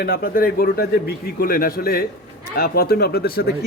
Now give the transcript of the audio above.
আপনাদের এই গরুটা যে বিক্রি করলেন, আসলে প্রথমে আপনাদের সাথে কি